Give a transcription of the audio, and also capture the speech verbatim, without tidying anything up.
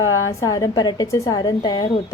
सारण पराठ्याचं सारण तयार होतं.